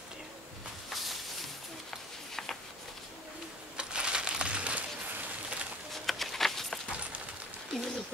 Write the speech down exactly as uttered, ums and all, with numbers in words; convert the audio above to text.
I no.